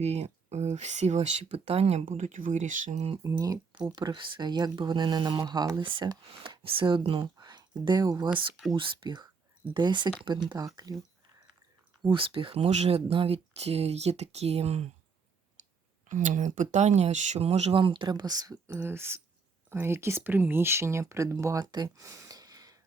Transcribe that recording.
Всі ваші питання будуть вирішені попри все, як би вони не намагалися, все одно йде у вас успіх. 10 пентаклів. Успіх. Може, навіть є такі питання, що, може, вам треба якісь приміщення придбати.